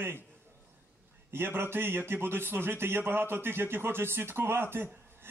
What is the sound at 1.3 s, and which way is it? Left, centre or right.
A man's voice, right.